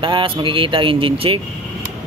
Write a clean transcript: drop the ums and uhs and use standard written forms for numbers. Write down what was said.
Taas, makikita ang engine check.